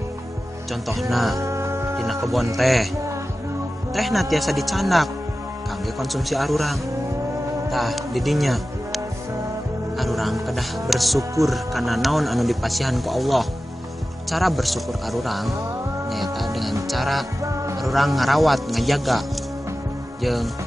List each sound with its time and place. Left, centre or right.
0.8 s speech: centre
1.4 s music: right
2.5 s speech: centre
3.9 s speech: centre
17.4 s music: right
17.8 s speech: centre